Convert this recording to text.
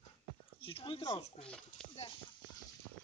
Всичко ли трябва да скулите? Да.